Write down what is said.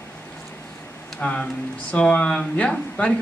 Så ja, bare.